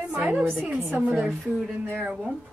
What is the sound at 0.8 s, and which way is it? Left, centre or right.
Speech, right.